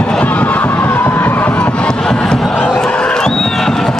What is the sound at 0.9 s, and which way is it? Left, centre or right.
Music, left.